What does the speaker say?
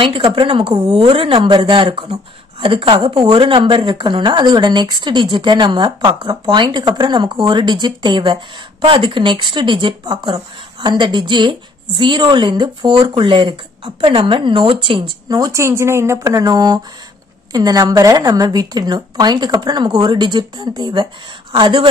பாயிண்ட்டுக்கு அப்புறம் நமக்கு ஒரு நம்பர் தான் இருக்கணும். அதுக்காக இப்போ ஒரு நம்பர் இருக்கணும்னா அதோட நெக்ஸ்ட் டிஜிட்டை நம்ம பார்க்குறோம். பாயிண்ட்டுக்கு அப்புறம் நமக்கு ஒரு டிஜிட் தேவை. இப்போ அதுக்கு நெக்ஸ்ட் டிஜிட் பார்க்குறோம். அந்த டிஜிட் 0லேருந்து 4க்குள்ள இருக்கு. அப்ப நம்ம no change. No சேஞ்ச்னா என்ன பண்ணணும்? இந்த நம்பரை நம்ம விட்டுடணும். பாயிண்ட்டுக்கு அப்புறம் நமக்கு ஒரு டிஜிட் தான் தேவை. அது.